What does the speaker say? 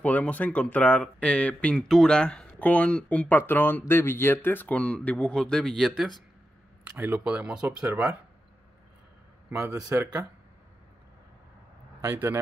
Podemos encontrar pintura con un patrón de billetes, con dibujos de billetes. Ahí lo podemos observar más de cerca. Ahí tenemos.